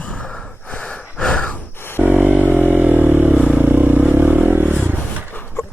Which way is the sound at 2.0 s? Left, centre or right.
Right.